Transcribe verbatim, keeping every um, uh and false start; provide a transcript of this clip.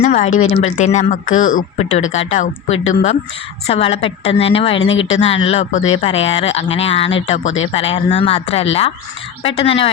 വാടി വരുമ്പോഴത്തേന് നമുക്ക് ഉപ്പിട്ട് കൊടുക്കാം കേട്ടോ. ഉപ്പിടുമ്പം സവാള പെട്ടെന്ന് തന്നെ വഴന്ന് കിട്ടുന്നതാണല്ലോ പൊതുവെ പറയാറ്. അങ്ങനെയാണ് കേട്ടോ പൊതുവെ പറയാറെന്ന് മാത്രമല്ല, പെട്ടെന്ന് തന്നെ.